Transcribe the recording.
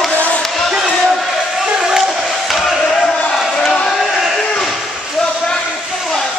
Get it, Will. Get it, Will. Will, back in the.